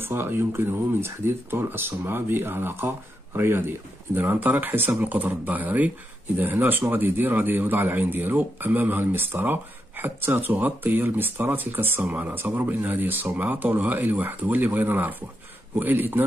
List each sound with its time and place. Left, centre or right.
0.0 s speech: right